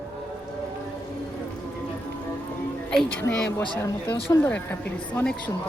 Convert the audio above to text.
এইখানে বসার মতো সুন্দর একটা প্লেস, অনেক সুন্দর।